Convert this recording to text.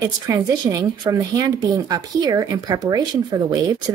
It's transitioning from the hand being up here in preparation for the wave to